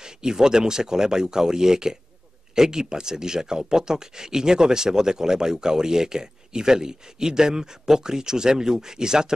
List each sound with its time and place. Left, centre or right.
0.0 s speech: right